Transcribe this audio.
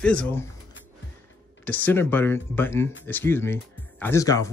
Fizzle, the center button, excuse me. I just got off.